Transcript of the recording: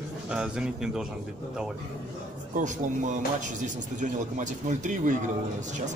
«Зенит» не должен быть доволен. В прошлом матче здесь на стадионе «Локомотив» 0-3 выиграл. Сейчас